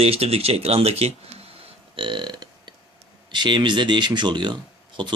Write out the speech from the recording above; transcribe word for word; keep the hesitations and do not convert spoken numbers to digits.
Değiştirdikçe ekrandaki e, şeyimiz de değişmiş oluyor. H U D'u.